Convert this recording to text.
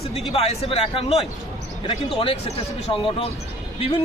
সিদ্দিকী বা আইএসএফ এর একার নয়, এটা কিন্তু অনেক স্বেচ্ছাসেবী সংগঠন বিভিন্ন।